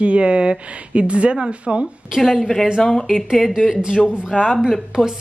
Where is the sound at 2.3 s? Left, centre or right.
Centre.